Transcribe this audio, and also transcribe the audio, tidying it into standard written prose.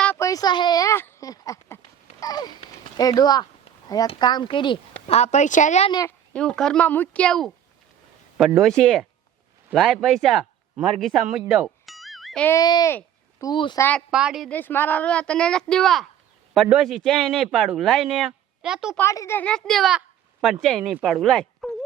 પૈસા હે હે? એ ડોહા, હવે એક કામ કરી, આ પૈસા રહ્યા ને એ હું ઘરમાં મૂકી આવું. પણ ડોશી, લાય પૈસા, માર ગીસા મૂકી દઉં. એ તું શાક પાડી દઈશ મારા રોયા, તને નથી દેવા. પણ ડોશી, ચેય નહીં પાડું, લાય ને. એ તું પાડી દઈશ, નથી દેવા. પણ ચેય નહીં પાડું, લાય.